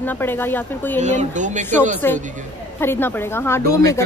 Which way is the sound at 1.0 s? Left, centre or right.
Right.